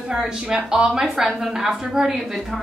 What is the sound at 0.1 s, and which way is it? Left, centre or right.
A woman's voice, centre.